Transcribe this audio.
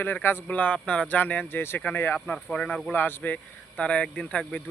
কাজগুলো আপনারা জানেন যে সেখানে আপনার ফরেনারগুলো আসবে, তারা একদিন থাকবে,